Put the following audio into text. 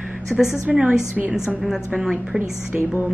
So this has been really sweet and something that's been like pretty stable.